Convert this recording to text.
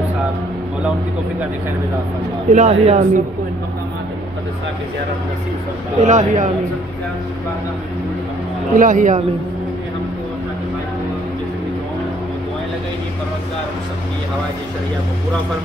साहब मौला उनकी तौफ़ीक़ खैर में फरमा। इलाही आमीन। सबको इन मकामात मुक़द्दसा की ज़ियारत नसीब फरमा। इलाही आमीन। सबकी ज़ियारत बारगाह में कबूल फरमा। इलाही आमीन। हमको भाई को जितनी दुआएं लगाई हैं परवरदिगार उन सबकी हवाइज शरिया को पूरा फरमा।